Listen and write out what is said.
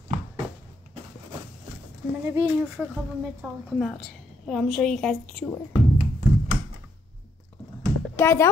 I'm gonna be in here for a couple minutes. I'll come out. I'm gonna show you guys the tour. Guys, that